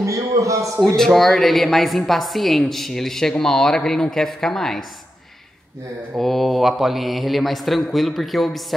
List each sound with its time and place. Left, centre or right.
0.0 s a man's voice: right
0.8 s a woman's voice: centre
6.1 s a woman's voice: centre